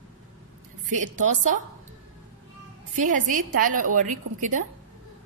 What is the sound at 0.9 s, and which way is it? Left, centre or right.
Speech, centre.